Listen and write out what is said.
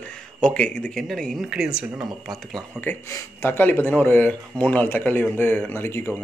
Okay, இதுக்கு என்னென்ன ingredients வேணும் நம்ம பார்த்துக்கலாம். ஓகே, தக்காளி பார்த்திங்கன்னா ஒரு 3-4 தக்காளி வந்து நறுக்கிக்கோங்க.